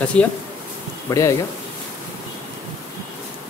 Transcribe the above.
कैसी है? बढ़िया है क्या?